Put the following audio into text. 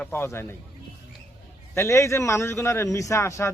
পাওয়া যায় নাই। তাহলে এই যে মানুষগুলার মিশা আশা।